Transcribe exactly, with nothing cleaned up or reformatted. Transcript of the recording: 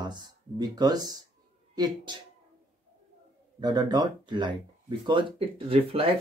Because it dot dot dot light, because it reflects.